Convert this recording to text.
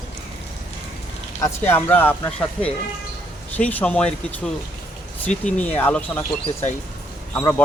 আজকে আমরা আপনার সাথে সেই সময়ের কিছু স্মৃতি নিয়ে আলোচনা করতে চাই। আমরা।